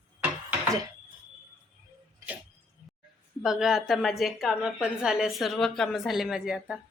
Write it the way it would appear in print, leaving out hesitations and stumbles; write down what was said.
बघा, आता माझे कामं पण झाले, सर्व कामं झाले माझे आता.